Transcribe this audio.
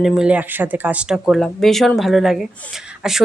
মিলে একসাথে কাজটা করলাম, ভীষণ ভালো লাগে। আর।